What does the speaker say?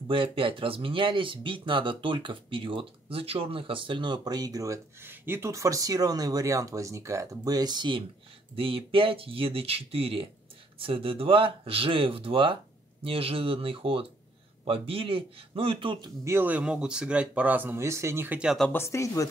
B5 разменялись, бить надо только вперед за черных, остальное проигрывает. И тут форсированный вариант возникает. B7, de5, ed4, cd2, gf2, неожиданный ход. Побили. Ну и тут белые могут сыграть по-разному. Если они хотят обострить в